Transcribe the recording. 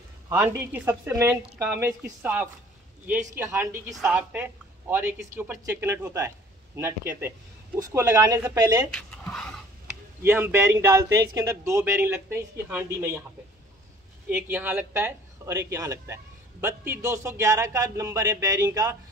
हांडी की सबसे मेन काम है इसकी साफ्ट, ये इसकी हांडी की साफ्ट है और एक इसके ऊपर चेक नट होता है, नट कहते हैं। उसको लगाने से पहले ये हम बेयरिंग डालते हैं। इसके अंदर दो बेयरिंग लगते हैं इसकी हांडी में, यहाँ पे एक यहाँ लगता है और एक यहाँ लगता है। 32 211 का नंबर है बेयरिंग का।